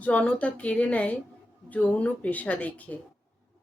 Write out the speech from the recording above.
জনতা কেড়ে নেয় যৌন পেশা দেখে।